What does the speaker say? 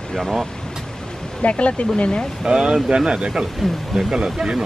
යනවා. දැකලා තිබුණේ නෑ. දැන් නෑ, දැකලා තියෙනවා. දැකලා තියෙනවා.